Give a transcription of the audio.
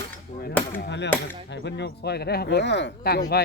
บ่แม่นธรรมดา ที่เขาแล้วก็ให้เพิ่นยกซอยก็ได้ครับ เออ ตั้งไว้